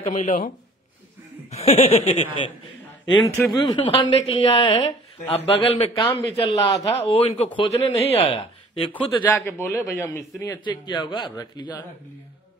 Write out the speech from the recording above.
कमैला हो। इंटरव्यू भी मारने के लिए आए हैं। अब बगल में काम भी चल रहा था, वो इनको खोजने नहीं आया, ये खुद जाके बोले भैया मिस्त्री ने चेक किया होगा, रख लिया।